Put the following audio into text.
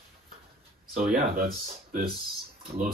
So yeah, that's this low